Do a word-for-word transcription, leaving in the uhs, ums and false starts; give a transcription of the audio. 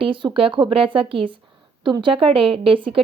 सुक्या खोबऱ्याचा किस. तुमच्याकडे डेसिकेटेड.